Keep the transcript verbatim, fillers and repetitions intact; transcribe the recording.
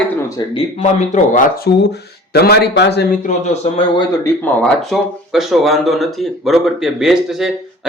રીતનું છે. ડીપમાં મિત્રો વાંચવું, તમારી પાસે મિત્રો જો સમય હોય તો ડીપમાં વાંચશો, કશો વાંધો નથી, બરોબર? તે બેસ્ટ છે.